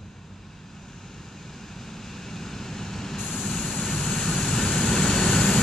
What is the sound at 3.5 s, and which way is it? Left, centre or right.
Vehicle, centre.